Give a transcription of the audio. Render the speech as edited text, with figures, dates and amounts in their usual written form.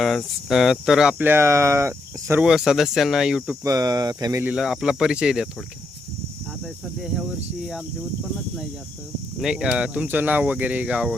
तर आपल्या सर्व सदस्यांना, यूट्यूब फॅमिलीला आपला परिचय द्या थोडक्यात. आता सध्या ह्या वर्षी आमचे उत्पन्नच नाही जास्त. नाही, तुमचं नाव वगैरे, गाव.